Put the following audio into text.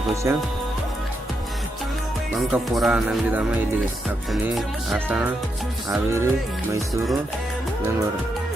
Question, Bankapura Nandidhama ಎಲ್ಲಿದೆ? Option A Hassan, Haveri, Mysuru, Bengaluru.